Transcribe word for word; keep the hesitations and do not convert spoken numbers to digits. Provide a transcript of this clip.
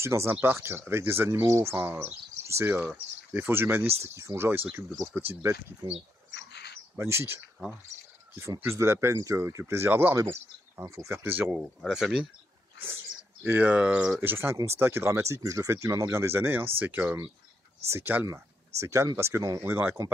Suis dans un parc avec des animaux, enfin, tu sais, euh, des faux humanistes qui font genre, ils s'occupent de pauvres petites bêtes qui font magnifiques, hein, qui font plus de la peine que, que plaisir à voir, mais bon, hein, faut faire plaisir au, à la famille. Et, euh, et je fais un constat qui est dramatique, mais je le fais depuis maintenant bien des années, hein, c'est que c'est calme. C'est calme parce que dans, on est dans la campagne.